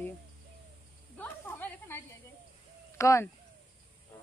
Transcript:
कौन?